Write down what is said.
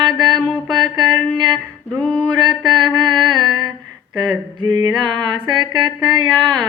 तत्पादमुपकर्ण्य दूरतः तद्विलासकथया.